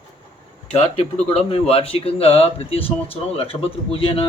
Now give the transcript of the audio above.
Chart ఎప్పుడు కూడా మేము వార్షికంగా ప్రతి సంవత్సరం లక్షపత్రి పూజ.